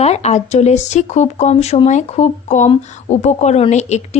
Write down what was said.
আজ চলে এসেছি খুব কম সময়ে খুব কম উপকরণে একটি